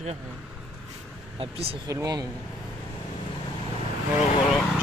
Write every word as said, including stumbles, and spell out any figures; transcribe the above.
À pied, ça fait loin, mais bon. Voilà, voilà.